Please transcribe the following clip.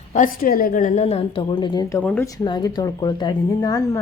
ಅಷ್ಟು ಎಲೆಗಳನ್ನು ನಾನು ತೊಗೊಂಡಿದ್ದೀನಿ. ತೊಗೊಂಡು ಚೆನ್ನಾಗಿ ತೊಳ್ಕೊಳ್ತಾ ಇದ್ದೀನಿ. ನಾನು.